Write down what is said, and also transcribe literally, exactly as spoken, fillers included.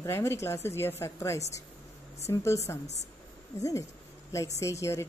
Primary classes you have factorized simple sums, isn't it? Like say here it